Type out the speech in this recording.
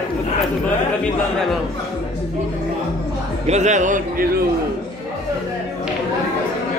Perturbando pra mim, Ganzelão. Ganzelão, que diz o.